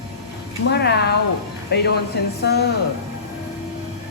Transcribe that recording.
เมื่อเราไปโดนเซ็นเซอร์